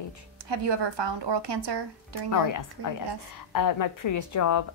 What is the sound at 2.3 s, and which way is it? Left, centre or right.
A woman's voice, left.